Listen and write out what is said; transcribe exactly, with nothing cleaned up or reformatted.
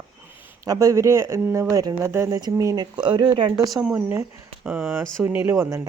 അപ്പോൾ ഇവർ ഇന്ന് വരുന്നത് എന്ന് വെച്ചാൽ മീൻ ഒരു രണ്ട് ദിവസം മുന്നേ സുനിൽ വന്നിട്ടുണ്ടായിരുന്നു.